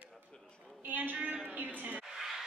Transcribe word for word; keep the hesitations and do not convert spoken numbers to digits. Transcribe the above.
Andrew Houghton.